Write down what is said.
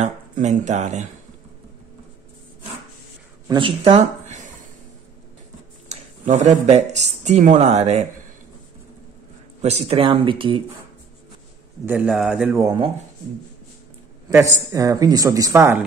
Mentale. Una città dovrebbe stimolare questi tre ambiti dell'uomo per quindi soddisfarli.